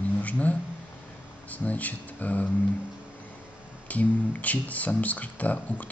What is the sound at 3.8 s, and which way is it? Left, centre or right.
Speech, left.